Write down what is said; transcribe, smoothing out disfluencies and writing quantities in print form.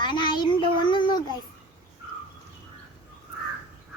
ആനായി തോന്നുന്നു ഗൈസ്.